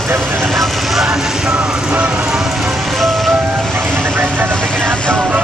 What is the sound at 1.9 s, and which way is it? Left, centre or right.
Speech, centre.